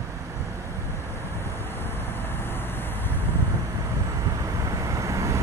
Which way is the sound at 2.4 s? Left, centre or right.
Left.